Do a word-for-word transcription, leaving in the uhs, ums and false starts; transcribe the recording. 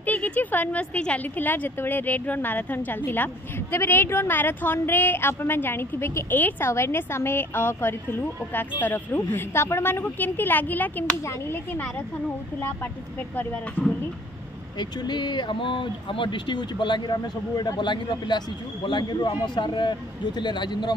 କିଛି ଫନ୍ ମସ୍ତି ଚାଲିଥିଲା ଯେତେବେଳେ red run marathon ଚାଲିଥିଲା। ତେବେ ରେଡ୍ ରନ୍ ମାରାଥନ୍ରେ ଆପଣମାନେ ଜାଣିଥିବେ କି ଏଡ୍ସ ଆୱାରନେସ୍ ଆମେ ଅ, କରିଥିଲୁ ଓକାକ୍ସ ତରଫରୁ। ତ ଆପଣମାନଙ୍କୁ କେମିତି ଲାଗିଲା, କେମିତି ଜାଣିଲେ କି ମାରାଥନ୍ ହେଉଥିଲା, ପାର୍ଟିସିପେଟ୍ କରିବାର ଅଛି ବୋଲି? ଆକ୍ଚୁଆଲି ଆମ ଆମ ଡିଷ୍ଟ୍ରିକ୍ଟ ହେଉଛି ବଲାଙ୍ଗୀର। ଆମେ ସବୁ ଏଇଟା ବଲାଙ୍ଗୀରର ପିଲା ଆସିଛୁ। ବଲାଙ୍ଗୀରରୁ ଆମ ସାର୍ ଯେଉଁ ଥିଲେ ରାଜେନ୍ଦ୍ର।